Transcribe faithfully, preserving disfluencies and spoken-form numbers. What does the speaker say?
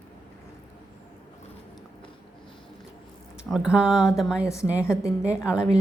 അഗാധമായ സ്നേഹത്തിന്റെ അളവിൽ.